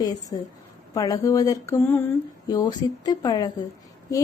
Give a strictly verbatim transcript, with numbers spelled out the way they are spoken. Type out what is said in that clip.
பேசு. பழகுவதற்கு முன் யோசித்து பழகு.